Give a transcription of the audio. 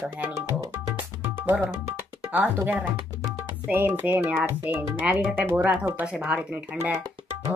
तो है नहीं, तो बोर हो रहा हूँ। और तू क्या कर रहा है? सेम सेम यार सेम, मैं भी घर पे बोर रहा था, ऊपर से बाहर इतनी ठंड है। तो।